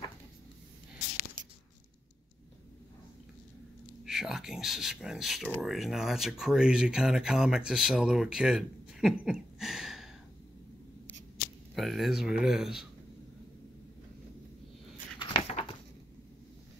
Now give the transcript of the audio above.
Shocking suspense stories. Now, that's a crazy kind of comic to sell to a kid. But it is what it is.